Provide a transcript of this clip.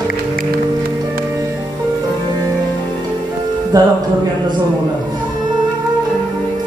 Dadam ko'rganda zo'r bo'lardi.